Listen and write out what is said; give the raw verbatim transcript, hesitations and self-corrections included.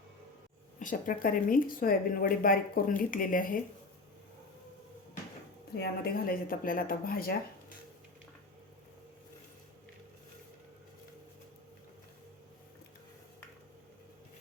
अशा प्रकारे मी सोयाबीन वडे बारीक करून घेतलेले आहे. तर यामध्ये घालायचे आपल्याला आता भाज्या.